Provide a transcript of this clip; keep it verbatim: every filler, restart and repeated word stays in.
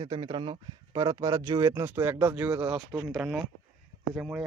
येतो मित्रांनो. परत परत जीव येत नसतो, एकदाच जीव येत असतो मित्रांनो. त्याच्यामुळे.